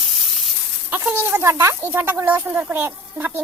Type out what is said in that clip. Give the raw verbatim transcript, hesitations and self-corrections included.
এখন নিয়ে নিব জর্দা। এই জর্দাগুলো সুন্দর করে ভাপিয়ে।